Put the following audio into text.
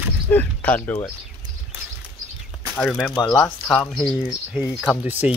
Can't do it. I remember last time he come to see.